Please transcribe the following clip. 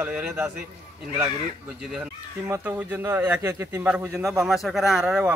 Loiyóre de asé, endilla gorí goijjé de. Tin motto foijjonto, eke eke tinbar foijjonto Borma sorkare añáráre.